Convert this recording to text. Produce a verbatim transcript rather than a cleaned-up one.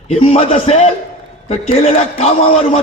हिंमत असेल तर केलेल्या कामावर.